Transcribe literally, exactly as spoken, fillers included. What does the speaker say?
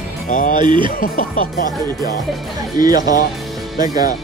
ああ、いいよ。いいよ。いいよ。なんか。